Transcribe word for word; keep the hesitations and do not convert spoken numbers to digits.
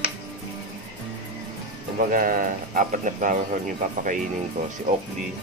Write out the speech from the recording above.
Kumbaga, apat na flower horn yung papakainin ko. Si Oakley.